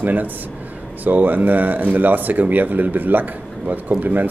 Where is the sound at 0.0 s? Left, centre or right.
Right.